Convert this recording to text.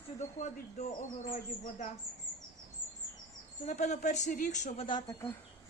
Доходить до огородів вода. Це, напевно, перший рік, що вода така.